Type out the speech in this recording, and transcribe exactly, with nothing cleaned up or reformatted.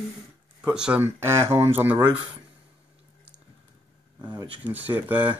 Put some air horns on the roof, uh, which you can see up there.